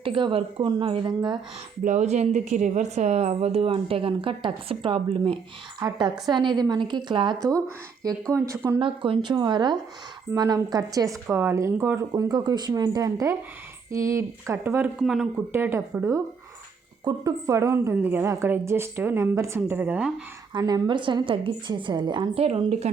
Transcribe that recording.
Work ఉన్న విధంగా blouse ఎందుకు రివర్స్ అవ్వదు అంటే కనుక టక్స్ ప్రాబ్లమే. ఆ టక్స్ అనేది మనకి క్లాత్ ఎక్కువ ఉంచకుండా కొంచెం వర మనం కట్ చేసుకోవాలి. ఇంకొక విషయం ఏంటంటే ఈ కట్ వర్క్ మనం కుట్టేటప్పుడు కుట్టు పొడవు ఉంటుంది కదా, అక్కడ అడ్జస్ట్ నెంబర్స్ ఉంటుంది కదా, ఆ నెంబర్స్ అని తగ్గించేసేయాలి. అంటే 2.